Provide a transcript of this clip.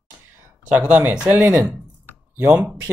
자, 그 다음에 셀리는 연필.